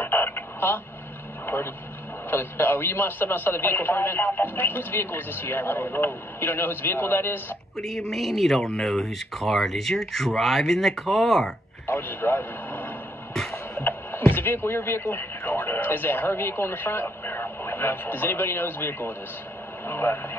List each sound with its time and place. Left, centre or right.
0.0 s telephone: left
1.4 s vehicle: left
2.3 s speech: left
7.7 s speech: centre
11.9 s speech: left
13.3 s music: centre
13.7 s a sound: left
15.0 s speech: left